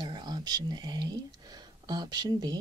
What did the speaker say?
Option A, option B.